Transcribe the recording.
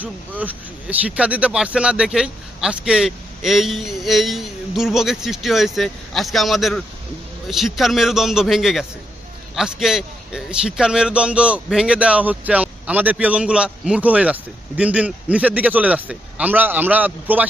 শিক্ষা দিতে পারছে না দেখেই আজকে এই এই দুর্ভোগের সৃষ্টি হয়েছে। আজকে আমাদের শিক্ষার মেরুদণ্ড ভেঙে গেছে। আজকে শিক্ষার মেরুদণ্ড ভেঙে দেওয়া হচ্ছে। আমাদের প্রিয়জনগুলা মূর্খ হয়ে যাচ্ছে, দিন দিন নিচের দিকে চলে যাচ্ছে। আমরা আমরা প্রবাসী।